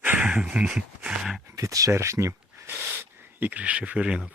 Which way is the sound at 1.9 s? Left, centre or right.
Right.